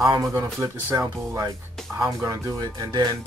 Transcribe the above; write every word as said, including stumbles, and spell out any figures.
How am I gonna flip the sample, like how I'm gonna do it, and then.